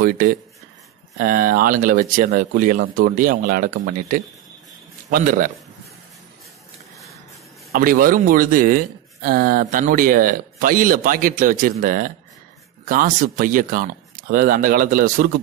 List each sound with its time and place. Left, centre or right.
0.0 s speech: right
7.7 s speech: right